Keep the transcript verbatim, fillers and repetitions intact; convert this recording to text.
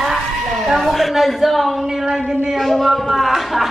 Kamu kena zong nih lagi nih yang mama.